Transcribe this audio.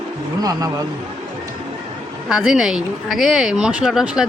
না না ভালো। ভাজি নাই, আগে মশলা টশলা।